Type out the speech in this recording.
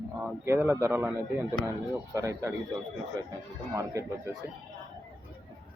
గేదెల ధరలు అనేది ఎంత ఉన్నాయనేది ఒకసారి అయితే అడిగి తెలుసుకునే ప్రయత్నం చేద్దాం. మార్కెట్లో వచ్చేసి.